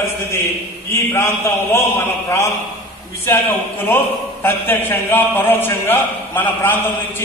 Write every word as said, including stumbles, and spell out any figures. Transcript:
పరిస్థితి. ఈ ప్రాంతంలో మన ప్రాంత విశాఖ ఉక్కులో ప్రత్యక్షంగా పరోక్షంగా మన ప్రాంతం నుంచి.